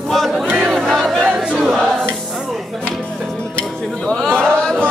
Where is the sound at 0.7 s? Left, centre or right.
Centre.